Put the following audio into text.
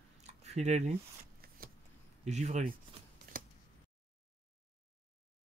Filali et Givrali.